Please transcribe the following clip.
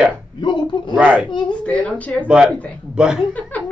You a hooper. Right. Stand on chairs and everything. But.